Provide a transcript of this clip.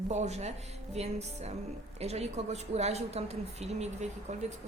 Boże, więc jeżeli kogoś uraził tamten filmik w jakikolwiek sposób,